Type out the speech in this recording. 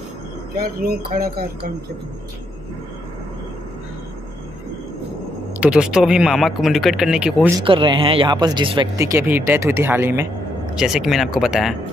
चल रूम खड़ा कर कम से कम। तो दोस्तों अभी मामा कम्युनिकेट करने की कोशिश कर रहे हैं यहाँ पर जिस व्यक्ति की अभी डेथ हुई थी हाल ही में, जैसे कि मैंने आपको बताया।